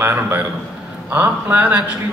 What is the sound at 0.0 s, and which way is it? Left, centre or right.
A man's voice, right.